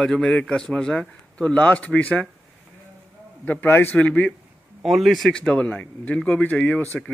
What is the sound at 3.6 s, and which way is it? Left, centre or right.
Speech, left.